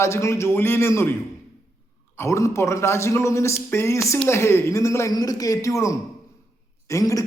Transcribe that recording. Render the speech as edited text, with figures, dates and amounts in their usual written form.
രാജ്യങ്ങളിൽ ജോലി ചെയ്യുന്നതെന്നറിയൂ? അവിടുന്ന് പുറം രാജ്യങ്ങളിലൊന്നിന് സ്പേസ് ഇല്ല. ഹേ, ഇനി നിങ്ങൾ എങ്ങോട്ട് കയറ്റി വിടും? എങ്ങോട്ട്?